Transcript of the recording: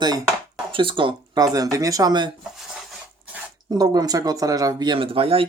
Wszystko razem wymieszamy. Do głębszego talerza wbijemy dwa jajka.